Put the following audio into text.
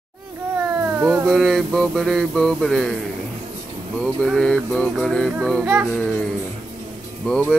Boobity, boobity, boobity. Boobity, boobity, boobity. Boobity.